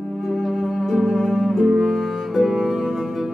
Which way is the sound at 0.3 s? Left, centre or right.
Centre.